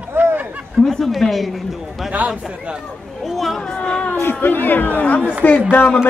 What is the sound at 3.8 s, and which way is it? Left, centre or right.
Cat, centre.